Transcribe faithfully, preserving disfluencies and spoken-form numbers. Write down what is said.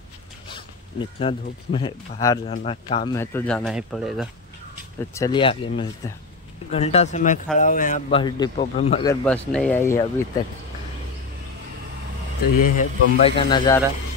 इतना धूप में बाहर जाना, काम है तो जाना ही पड़ेगा। तो चलिए आगे मिलते हैं। एक घंटा से मैं खड़ा हूँ यहाँ बस डिपो पे, मगर बस नहीं आई है अभी तक। तो ये है बम्बई का नज़ारा।